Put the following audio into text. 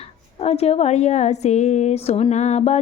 અજવાળિયા છે. સોના.